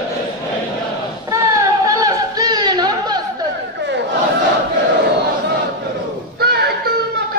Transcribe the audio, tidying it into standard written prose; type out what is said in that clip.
فلسطین ہم بستگی کو آزاد کرو، آزاد کرو۔ بیت۔